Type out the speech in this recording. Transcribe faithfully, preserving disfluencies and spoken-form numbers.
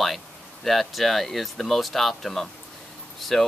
That uh, is the most optimum. So.